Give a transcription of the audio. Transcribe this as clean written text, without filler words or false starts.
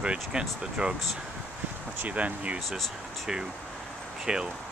Gets the drugs, which he then uses to kill.